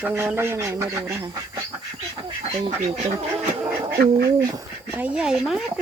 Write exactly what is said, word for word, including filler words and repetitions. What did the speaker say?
ตรงโน้นได้ยังไงไม่รู้นะคะ ไปอยู่ตรง โอ้ ใบใหญ่มาก